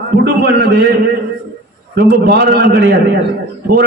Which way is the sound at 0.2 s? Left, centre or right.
Right.